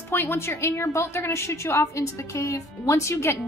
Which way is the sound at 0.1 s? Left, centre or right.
Left.